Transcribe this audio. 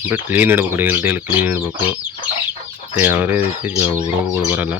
But clean ಇಡಬೇಕು, daily daily clean ಇಡಬೇಕು. ಮತ್ತು ಯಾವುದೇ ರೀತಿ ರೋಗಗಳು ಬರೋಲ್ಲ.